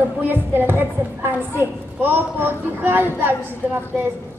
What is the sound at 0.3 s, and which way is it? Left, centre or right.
A woman's voice, right.